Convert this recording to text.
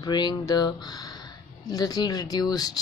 Bring the little reduced